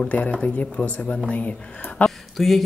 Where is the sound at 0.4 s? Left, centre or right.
Left.